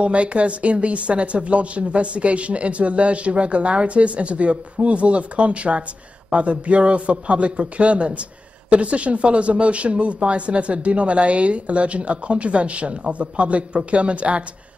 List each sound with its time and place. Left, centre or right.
0.0 s a woman's voice: right